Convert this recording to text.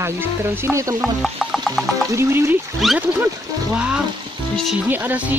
Lagi sekitaran sini ya teman-teman. Widih, widih, widih. Lihat teman-teman. Wow, di sini ada si